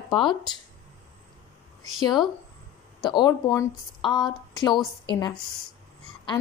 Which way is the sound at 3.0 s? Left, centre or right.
Centre.